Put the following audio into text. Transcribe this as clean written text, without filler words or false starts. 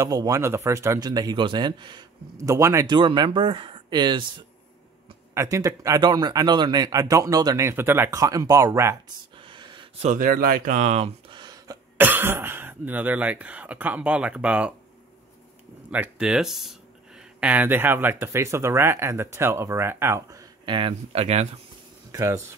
Level 1 of the first dungeon that he goes in. The one I do remember is, I think that I don't know their name. I don't know their names, but they're like cotton ball rats. So they're like, you know, they're like a cotton ball, like about like this, and they have like the face of the rat and the tail of a rat out. And again, because